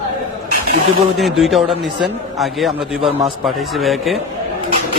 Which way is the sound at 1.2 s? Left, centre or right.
Centre.